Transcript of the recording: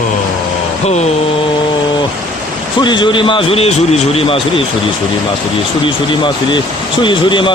수리 수리 마수리 수리 수리 마수리 수리 수리 마수리 수리 수리 마수리 수리 수리.